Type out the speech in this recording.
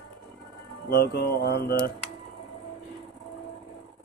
Logo on the.